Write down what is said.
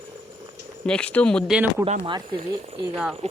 Next ಮುದ್ದೆನೂ ಕೂಡ ಮಾಡ್ತೀವಿ ಈಗ.